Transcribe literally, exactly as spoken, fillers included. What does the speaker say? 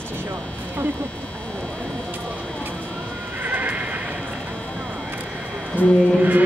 Three eighty.